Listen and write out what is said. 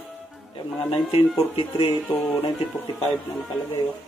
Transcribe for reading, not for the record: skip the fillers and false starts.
Ayan, mga 1943 to 1945 na nakalagay, oh.